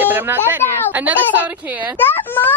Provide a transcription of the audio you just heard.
But I'm not that nasty. Another soda can.